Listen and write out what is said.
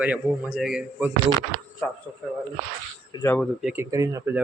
બહુ મજા આવી ગઈ, બધું એવું સાફ સફાઈ વાળું. જો આ બધું પેકિંગ કરીને આપણે.